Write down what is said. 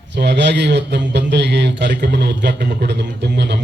So ಹಾಗಾಗಿ ಇವತ್ತು ನಮ್ಗೆ ಬಂದು ಈಗ ಈ ಕಾರ್ಯಕ್ರಮನ ಉದ್ಘಾಟನೆ ಮಾಡ್ಕೊಂಡು ನಮ್ಗೆ ತುಂಬ.